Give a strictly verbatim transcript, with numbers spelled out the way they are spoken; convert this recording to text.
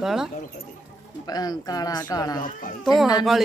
काला। काला काला। तो काली।